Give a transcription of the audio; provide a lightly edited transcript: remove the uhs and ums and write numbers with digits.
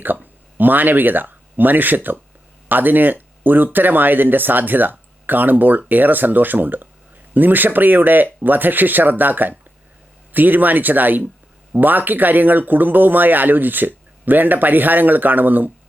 മാനവികത, മനുഷ്യത്വം അതിന് ഒരു ഉത്തരമായതിന്റെ സാധ്യത കാണുമ്പോൾ ഏറെ സന്തോഷമുണ്ട്. നിമിഷപ്രിയയുടെ വധശിക്ഷ റദ്ദാക്കാൻ തീരുമാനിച്ചതായും ബാക്കി കാര്യങ്ങൾ കുടുംബവുമായി ആലോചിച്ച് വേണ്ട പരിഹാരങ്ങൾ കാണുമെന്നും.